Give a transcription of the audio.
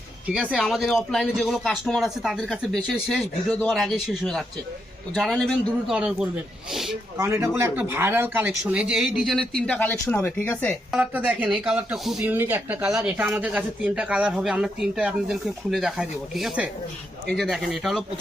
ঠিক আছে? আমাদের অফলাইনে যেগুলো কাস্টমার আছে তাদের কাছে বেশি শেষ, ভিডিও দেওয়ার আগে শেষ হয়ে যাচ্ছে। তো যারা নেবেন দ্রুত অর্ডার করবেন, কারণ এটা হলো একটা ভাইরাল কালেকশন। এই যে এই ডিজাইনের তিনটা কালেকশন হবে, ঠিক আছে? কালারটা দেখেন, এই কালারটা খুব ইউনিক একটা কালার। এটা আমাদের কাছে তিনটা কালার হবে, আমরা তিনটা আপনাদেরকে খুলে দেখাই দেবো, ঠিক আছে? এই যে দেখেন, এটা হলো।